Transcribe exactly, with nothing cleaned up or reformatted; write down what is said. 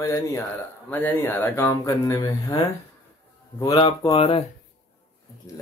मजा नहीं आ रहा, मजा नहीं आ रहा काम करने में है। गोरा आपको आ रहा है?